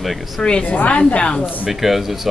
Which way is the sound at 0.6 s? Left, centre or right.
Left.